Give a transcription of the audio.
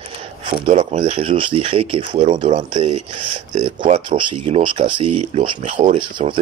Fundó la Comunidad de Jesús, dije que fueron durante 4 siglos casi los mejores sacerdotes.